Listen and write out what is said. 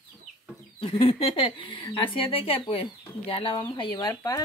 Así es de que pues ya la vamos a llevar para